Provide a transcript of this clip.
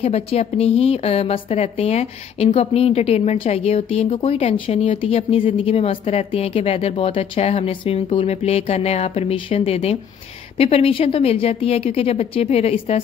बच्चे अपनी ही मस्त रहते हैं, इनको अपनी इंटरटेनमेंट चाहिए होती है, इनको कोई टेंशन नहीं होती है, अपनी ज़िंदगी में मस्त रहते हैं कि वेदर बहुत अच्छा है, हमने स्विमिंग पूल में प्ले करना है, आप परमिशन दे दें। फिर परमिशन तो मिल जाती है, क्योंकि जब बच्चे फिर इस तरह।